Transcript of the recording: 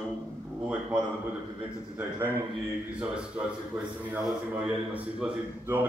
Uvek mora da bude prioritet i taj trening i iz ove situacije u kojoj se mi nalazimo jedino se izlazi dobrim.